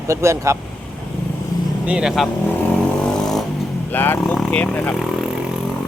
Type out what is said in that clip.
เพื่อนๆครับ นี่นะครับ ร้านมุกเคฟนะครับ